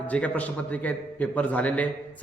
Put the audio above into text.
जे काही प्रश्नपत्रिका आहेत, पेपर झालेले.